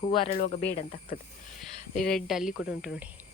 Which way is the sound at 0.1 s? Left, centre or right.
Left.